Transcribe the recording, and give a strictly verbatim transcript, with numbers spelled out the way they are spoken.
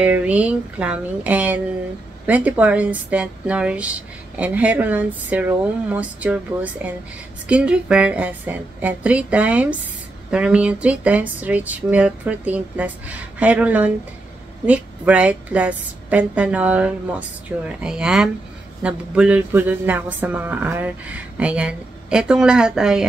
Ring, Climbing, and twenty-four Instant Nourish and Hyaluron Serum, Moisture Boost, and Skin Repair Essence. And three times, ito naman yung three times Rich Milk Protein plus Hyaluronic Bright plus Panthenol Moisture. Ayan. Nabubulol-bulol na ako sa mga R. Ayan. Etong lahat ay